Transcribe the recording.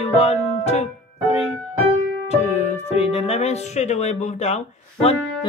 1, 2, 3, 2, 3. Then left hand straight away move down. 1.